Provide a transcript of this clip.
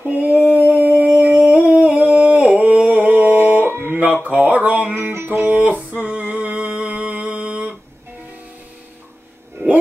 なからんとす。